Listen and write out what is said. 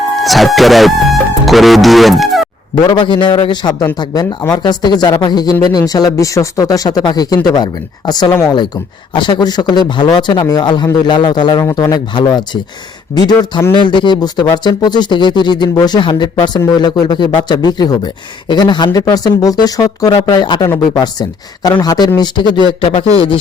Subscribe করে দিয়েন। বড় পাখি নেওয়ার আগে সাবধান থাকবেন। আমার কাছ থেকে যারা পাখি কিনবেন ইনশাল্লাহ বিশ্বস্ততার সাথে পাখি কিনতে পারবেন। আসসালামু আলাইকুম, আশা করি সকলে ভালো আছেন। আমিও আলহামদুলিল্লাহ আল্লাহ তাআলার রহমতে অনেক ভালো আছি। ভিডিওর থাম্বনেইল দেখেই বুঝতে পারছেন 25 থেকে 30 দিন বয়সে 100% মহিলা কোয়েল পাখির বাচ্চা বিক্রি হবে। এখানে 100% বলতে শতকরা প্রায় 98%, কারণ হাতের মিস্টেকে দু একটা পাখি এদিক।